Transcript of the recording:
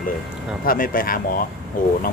เลย ครับ ถ้าไม่ไปหาหมอโอ้น้อง